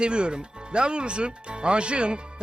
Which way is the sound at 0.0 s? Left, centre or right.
Right.